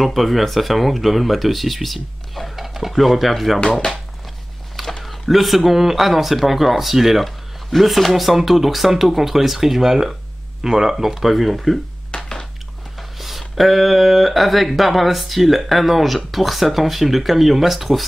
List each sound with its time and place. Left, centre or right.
0.0 s speech: centre
5.0 s speech: centre
12.2 s a sound: left
13.2 s speech: centre